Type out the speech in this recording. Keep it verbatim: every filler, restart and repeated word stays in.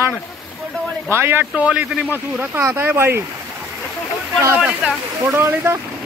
भाई यार टोल इतनी मशहूर है, कहाँ था ये भाई? फोटो वाली था।